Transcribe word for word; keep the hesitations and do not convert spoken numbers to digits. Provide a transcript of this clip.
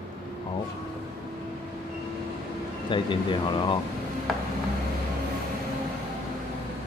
好，再一点点好了哈。